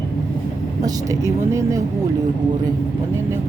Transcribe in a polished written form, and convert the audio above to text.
Бачите, і вони не голі гори, вони не